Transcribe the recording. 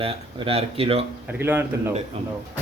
ഒരു 1/2 kilo. 1/2 kilo അടുത്തുണ്ടാവും. ഉണ്ടാവും.